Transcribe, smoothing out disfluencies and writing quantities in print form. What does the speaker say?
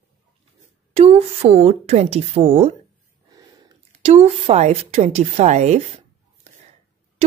2 4 24, 2 5 25.